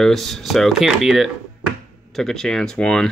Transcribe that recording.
So can't beat it. Took a chance, won.